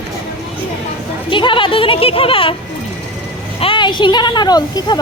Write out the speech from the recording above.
কি খাবা দুজনে, কি খাবা? এই সিঙ্গারা না রোল, কি খাবা?